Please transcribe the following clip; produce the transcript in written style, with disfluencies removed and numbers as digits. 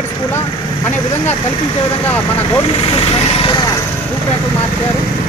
స్కూలా అనే విధంగా కల్పించే విధంగా మన గవర్నమెంట్ స్కూల్స్ అన్నీ కూడా రూపురేఖలు మార్చారు.